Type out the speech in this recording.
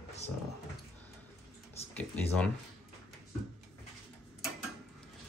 So let's get these on.